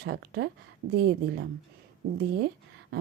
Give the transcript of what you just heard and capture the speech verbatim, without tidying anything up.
শাকটা দিয়ে দিলাম। দিয়ে।